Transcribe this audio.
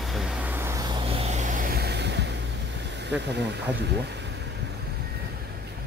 셀카봉을 가지고.